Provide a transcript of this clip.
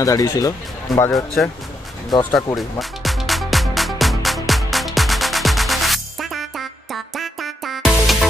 দাঁড়িয়েছিল। বাজে হচ্ছে 10টা 20।